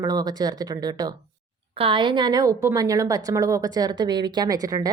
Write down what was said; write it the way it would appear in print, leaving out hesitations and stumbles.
മുളകൊക്കെ ചേർത്തിട്ടുണ്ട് കേട്ടോ. കായ ഞാൻ ഉപ്പും മഞ്ഞളും പച്ചമുളകും ഒക്കെ ചേർത്ത് വേവിക്കാൻ വെച്ചിട്ടുണ്ട്.